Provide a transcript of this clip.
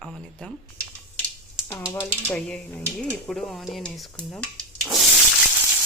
అవనిద్దాం. ఆవాలు ఫ్రై అయినాయి. ఇప్పుడు ఆనియన్ వేసుకుందాం.